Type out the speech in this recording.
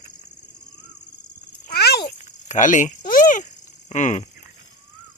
ಖಾಲಿ.